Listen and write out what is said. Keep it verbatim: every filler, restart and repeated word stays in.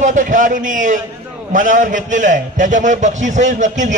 मात्र खेळाडूंनी मनावर घेतलेलं आहे, त्याच्यामुळे बक्षीसही नक्कीच.